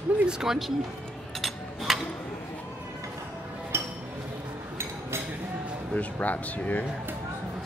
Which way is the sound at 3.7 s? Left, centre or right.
Right.